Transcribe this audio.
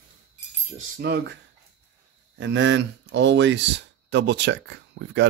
Just snug. And then always double check. We've got